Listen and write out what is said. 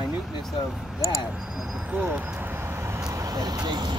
Minuteness of that, of the pool, that it takes.